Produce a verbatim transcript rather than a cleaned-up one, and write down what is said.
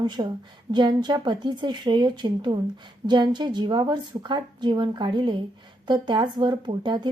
ज्यांच्या पतीचे श्रेय चिंतून ज्यांचे जीवावर सुखात जीवन काढिले, तर त्याचवर पोटातील.